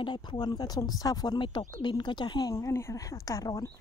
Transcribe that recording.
ได้พรวนก็สงถ้าฝนไม่ตกดินก็จะแห้งนะนี่ค่ะอากาศร้อน